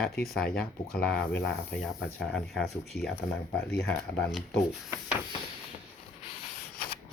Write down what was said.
disāya puggalā averā abyāpajjhā anīghā sukhī attānaṃ pariharantu.